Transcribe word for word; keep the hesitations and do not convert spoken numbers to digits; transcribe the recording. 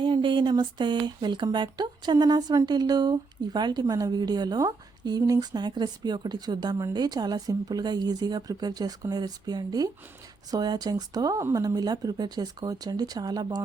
Hi అండి, నమస్తే. Welcome back to Chandana's Vantillu. ఇవాళ మన వీడియోలో evening snack recipe ఒకటి చూద్దామండి. చాలా సింపుల్గా, ఈజీగా ప్రిపేర్ చేసుకునే రెసిపీ అండి. సోయా చంక్స్తో మనం ఇలా ప్రిపేర్ చేసుకోవచ్చండి. చాలా బాగుంటుంది.